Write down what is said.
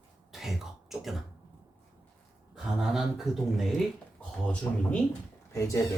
퇴거, 쫓겨나. 가난한 그 동네의 거주민이 배제돼.